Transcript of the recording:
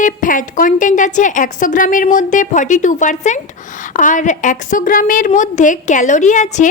Fat content আছে 100 গ্রামের মধ্যে 42% আর 100 গ্রামের মধ্যে ক্যালোরি আছে।